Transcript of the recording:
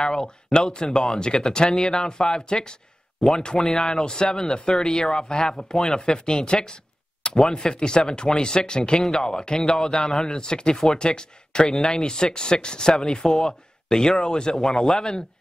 Barrel, notes and bonds. You get the 10-year down 5 ticks, 129.07. The 30-year off a half a point of 15 ticks, 157.26. And King Dollar. King Dollar down 164 ticks, trading 96.674. The euro is at 111.